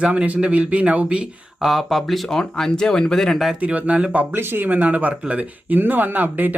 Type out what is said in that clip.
എക്സാമിനേഷന്റെ will be now be publish on 5/9/2024 publish ചെയ്യുമെന്നാണ് പറഞ്ഞിട്ടുള്ളത്. ഇന്ന് വന്ന അപ്ഡേറ്റ്.